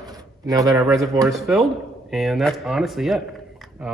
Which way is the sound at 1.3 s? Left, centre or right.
Centre.